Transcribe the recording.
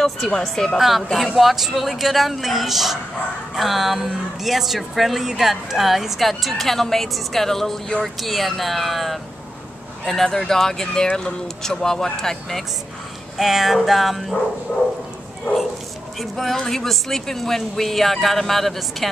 Else do you want to say about the little guy? He walks really good on leash. Yes, you're friendly. You got he's got two kennel mates. He's got a little Yorkie and another dog in there, a little Chihuahua type mix. And he was sleeping when we got him out of his kennel.